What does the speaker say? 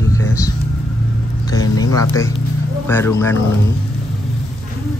Guys. Kene nglatih barungan ngono.